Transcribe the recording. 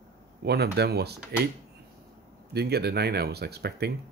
One of them was 8. Didn't get the 9 I was expecting.